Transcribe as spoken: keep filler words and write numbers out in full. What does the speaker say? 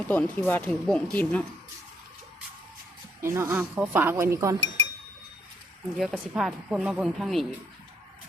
ต้นที่ว่าถือบ่งกินเนาะ นี่เนาะอ่ะเขาฝากไว้นี่ก่อน เดี๋ยวกสิพาทุกคนมาเบิ่งทางนี้อีก